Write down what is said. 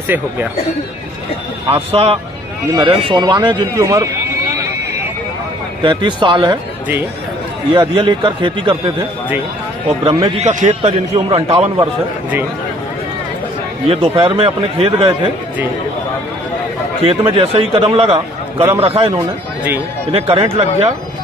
से हो गया हादसा? ये नरेंद्र सोनवाने जिनकी उम्र 33 साल है जी, ये अधिया लेकर खेती करते थे जी। और ब्रह्मे जी का खेत था जिनकी उम्र 58 वर्ष है जी। ये दोपहर में अपने खेत गए थे जी। खेत में जैसे ही कदम रखा इन्होंने जी, इन्हें करंट लग गया।